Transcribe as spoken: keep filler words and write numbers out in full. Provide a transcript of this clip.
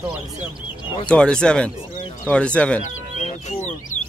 thirty-seven. thirty-seven.